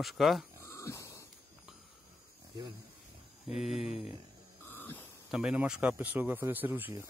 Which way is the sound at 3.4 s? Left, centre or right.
Centre.